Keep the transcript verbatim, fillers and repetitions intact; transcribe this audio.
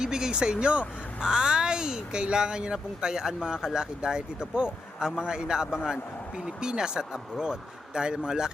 Ibigay sa inyo ay kailangan nyo na pong tayaan, mga kalaki, dahil ito po ang mga inaabangan Pilipinas at abroad. Dahil mga lucky